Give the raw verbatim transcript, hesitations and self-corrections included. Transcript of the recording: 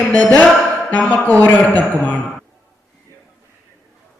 നമുക്ക് ഓരോരുത്തർക്കുമാണ്.